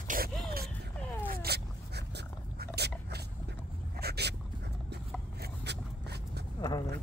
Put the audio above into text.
Oh,